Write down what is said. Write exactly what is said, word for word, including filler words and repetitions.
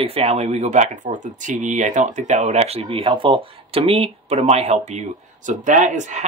Big family, we go back and forth with the T V. I don't think that would actually be helpful to me, but it might help you. So that is how.